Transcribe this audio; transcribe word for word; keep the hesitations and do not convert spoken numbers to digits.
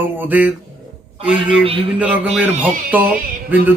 ওদের এই যে বিভিন্ন রকমের ভক্ত বিন্দু।